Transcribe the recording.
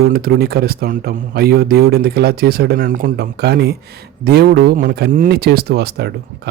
దేవుడిని తృణీకరిస్తూ ఉంటాము. అయ్యో దేవుడు ఎందుకు ఇలా చేశాడని అనుకుంటాం. కానీ దేవుడు మనకు అన్నీ చేస్తూ వస్తాడు.